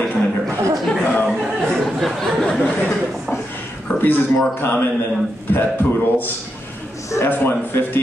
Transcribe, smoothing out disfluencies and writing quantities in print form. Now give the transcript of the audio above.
In here. Herpes is more common than pet poodles. F-150.